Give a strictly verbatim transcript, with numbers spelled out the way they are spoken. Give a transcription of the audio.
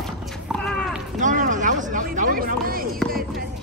No, no, no. That was that, that was when I was in school. You guys had.